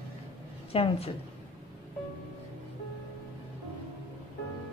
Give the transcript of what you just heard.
这样子。